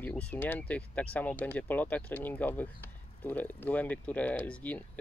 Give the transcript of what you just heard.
Usuniętych. Tak samo będzie po lotach treningowych, gołębie, które